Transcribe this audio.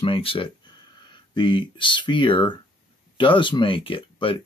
Makes it. The Sphear does make it, but